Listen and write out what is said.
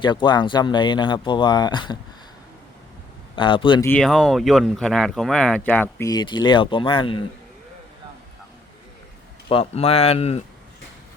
จะกว้างส่ำใดนะครับ เพราะว่า พื้นที่เฮาย่นขนาดเข้ามาจากปีที่แล้วประมาณ